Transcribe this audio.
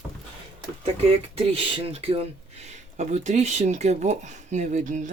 Тут таке, як тріщинки. Он. Або тріщинки, або не видно, да?